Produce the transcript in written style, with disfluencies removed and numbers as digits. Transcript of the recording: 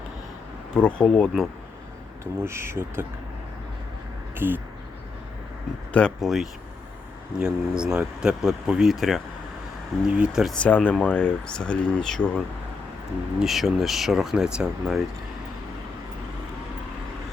Прохолодно, тому що такий теплий, я не знаю, тепле повітря, ні вітерця немає, взагалі нічого, ніщо не шорохнеться навіть.